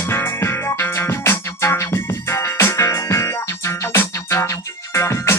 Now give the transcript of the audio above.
(no speech)